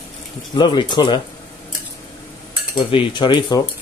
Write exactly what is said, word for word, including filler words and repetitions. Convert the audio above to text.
It's lovely colour with the chorizo.